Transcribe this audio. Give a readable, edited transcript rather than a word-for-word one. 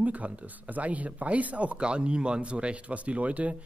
Unbekannt ist. Also eigentlich weiß auch gar niemand so recht, was die Leute